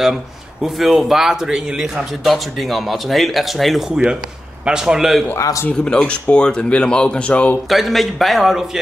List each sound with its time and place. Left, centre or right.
0.0 s a man's voice: centre
5.4 s a man's voice: left
5.7 s speech: centre
7.7 s speech: centre